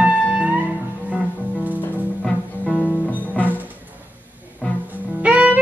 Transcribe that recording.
(no speech)